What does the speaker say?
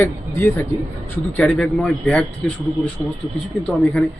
দিয়ে থাকি। শুধু ক্যারি ব্যাগ নয়, ব্যাগ থেকে শুরু করে সমস্ত কিছু কিন্তু আমি এখানে।